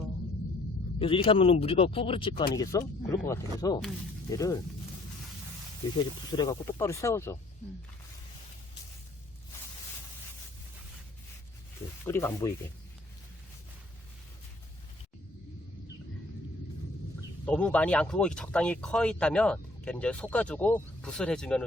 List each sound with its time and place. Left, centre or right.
0.9 s speech: centre
6.3 s speech: centre
12.0 s speech: centre
17.4 s speech: centre